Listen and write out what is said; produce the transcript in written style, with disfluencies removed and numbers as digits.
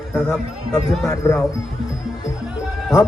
นะครับกับทีมงานเรา